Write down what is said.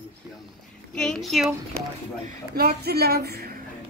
Thank you. Lots of love.